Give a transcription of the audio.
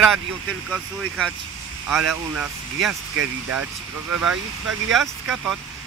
Radiu tylko słychać, ale u nas gwiazdkę widać. Proszę Państwa, gwiazdka pod